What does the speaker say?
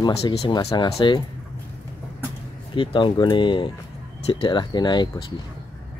Mas iki sing masang AC. Iki tanggane jek daerah kene ae, Bos iki.